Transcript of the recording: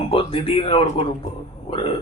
திடீர்னு அவருக்கு ஒரு ஒரு